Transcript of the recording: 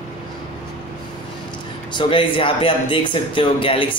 So guys यहाँ पे आप देख सकते हो गैलेक्सी।